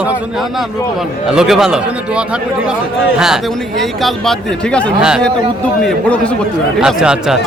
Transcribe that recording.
না, লোক ভালো। লোকে ভালো। দোয়া থাকবে, ঠিক আছে? হ্যাঁ। তাতে উনি এই কাজ বাদ দিয়ে, ঠিক আছে, নিজে একটা উদ্যোগ নিয়ে বড় কিছু করতে পারে, ঠিক আছে? আচ্ছা।